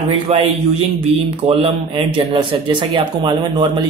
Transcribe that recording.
Built by using beam, column and general slab. जैसा कि आपको मालूम है नॉर्मली।